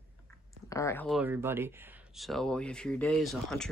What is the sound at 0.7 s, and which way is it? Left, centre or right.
Speech, centre.